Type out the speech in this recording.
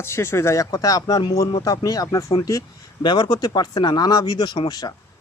শেষ হয়ে যায়। এক কথায় আপনার মন মতো আপনি আপনার ফোনটি ব্যবহার করতে পারছেন না, নানাবিধ সমস্যা।